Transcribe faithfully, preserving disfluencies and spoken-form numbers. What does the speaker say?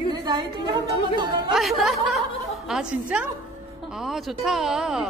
내 나이 또래 한 명만 더 달라. 아, 진짜? 아, 좋다.